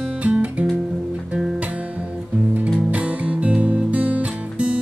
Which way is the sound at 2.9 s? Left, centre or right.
Right.